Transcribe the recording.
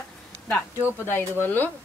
ദാ ടോപ്പ് ദാ ഇത് വന്നു.